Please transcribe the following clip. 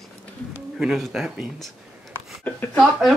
Who knows what that means? Stop.